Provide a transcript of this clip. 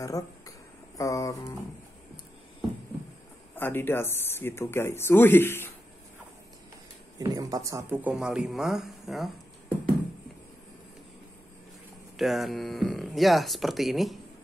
Merek Adidas gitu guys. Wih, ini 41,5 ya. Dan ya seperti ini.